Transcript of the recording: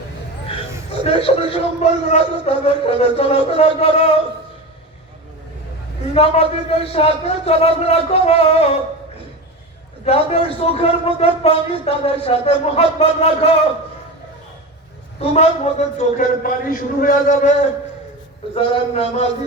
তাদের সাথে সম্পর্ক রাখো, তাদের সাথে চলাফেরা করো, নামাজিদের সাথে চলাফেরা করো, যাদের চোখের মধ্যে পানি তাদের সাথে মোহাব্বত রাখো। তোমার মধ্যে চোখের পানি শুরু হয়ে যাবে। যারা নামাজি।